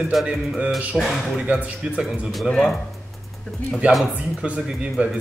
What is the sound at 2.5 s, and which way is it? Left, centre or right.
Speech, centre.